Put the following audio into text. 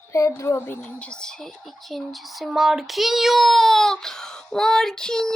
Pedro birincisi, ikincisi Marquinhos. Marquinhos.